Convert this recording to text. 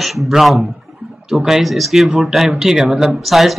Brown. तो guys इसकी would type ठीक है, मतलब साइज।